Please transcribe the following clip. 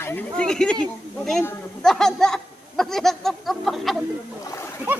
Sige, sige. Okay. Dada. Ba't tinakap ka pa?